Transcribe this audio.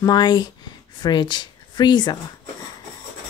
My fridge freezer.